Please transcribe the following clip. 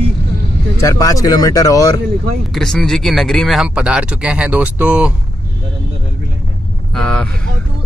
4-5 kilometre और कृष्ण जी की नगरी में हम पधार चुके हैं दोस्तों।